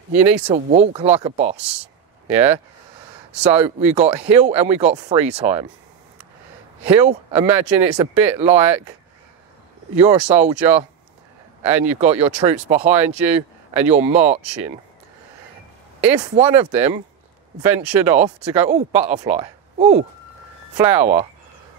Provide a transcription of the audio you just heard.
You need to walk like a boss, yeah? So we've got heel and we got free time. Heel, imagine it's a bit like you're a soldier and you've got your troops behind you and you're marching. If one of them ventured off to go, oh, butterfly, oh, flower,